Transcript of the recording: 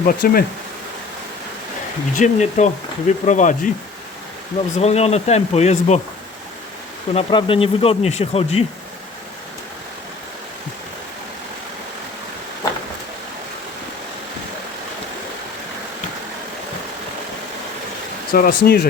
Zobaczymy, gdzie mnie to wyprowadzi. No, zwolnione tempo jest, bo to naprawdę niewygodnie się chodzi. Coraz niżej.